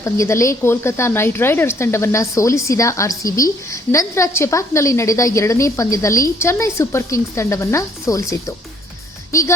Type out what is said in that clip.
ಪಂದ್ಯದಲ್ಲೇ Kolkata night Riders ತಂಡವನ್ನು ಸೋಲಿಸಿದ RCB ನಂತರ ಚೆಪಾಕ್ನಲ್ಲಿ ನಡೆದ ಎರಡನೇ ಪಂದ್ಯದಲ್ಲಿ ಚೆನ್ನೈ ಸೂಪರ್ ಕಿಂಗ್ಸ್ ತಂಡವನ್ನು ಸೋಲಿಸಿತ್ತು. ಈಗ.